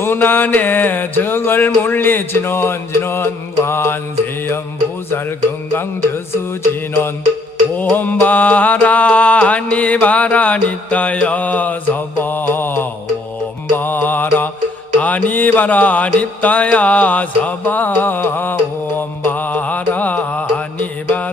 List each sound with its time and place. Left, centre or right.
0.0 s music: left
5.7 s music: left
7.8 s music: left